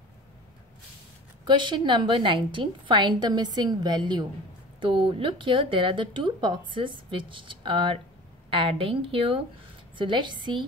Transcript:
Question number 19, find the missing value. So look here, there are the two boxes which are adding here. So let's see.